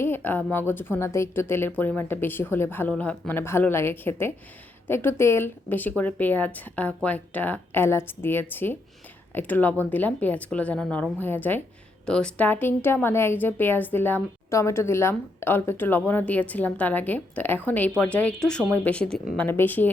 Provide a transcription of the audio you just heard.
মগজ ভুনাতে একটু তেলের পরিমাণটা বেশি হলে ভালো লাগে খেতে। তো একটু তেল বেশি করে, পেঁয়াজ, কয়েকটা এলাচ দিয়েছি, একটু লবণ দিলাম, পেঁয়াজগুলো যেন নরম হয়ে যায়। তো স্টার্টিংটা মানে এই যে পেঁয়াজ দিলাম, টমেটো দিলাম, অল্প একটু লবণও দিয়েছিলাম তার আগে। তো এখন এই পর্যায়ে একটু সময় বেশি মানে বেশি।